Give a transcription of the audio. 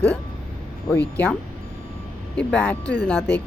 ഒഴിക്കാം. ഈ ബാറ്റർ ഇതിനകത്തേക്ക്.